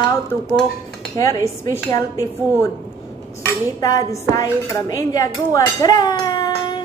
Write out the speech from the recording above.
How to cook her specialty food. Sunita Desai from India, Goa. Ta-da!